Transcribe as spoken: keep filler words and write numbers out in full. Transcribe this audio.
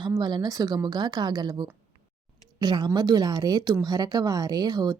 వలన సుగమముగా కాగలవు. రామ దులారే తుమ్హ రఖవారే హోతే.